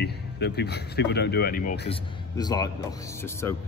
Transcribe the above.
That people don't do it anymore because there's like, oh, it's just so.